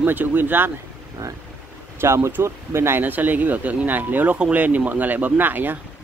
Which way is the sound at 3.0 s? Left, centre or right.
Right.